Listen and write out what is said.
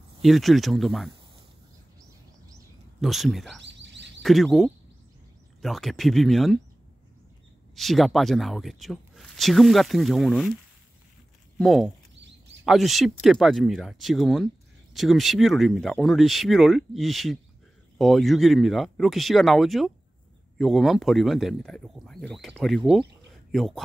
일주일 정도만 놓습니다. 그리고 이렇게 비비면 씨가 빠져나오겠죠. 지금 같은 경우는 뭐 아주 쉽게 빠집니다. 지금 11월입니다. 오늘이 11월 26일입니다. 이렇게 씨가 나오죠? 요거만 버리면 됩니다. 요거만 이렇게 버리고 요.